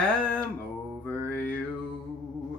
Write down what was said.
Am over you.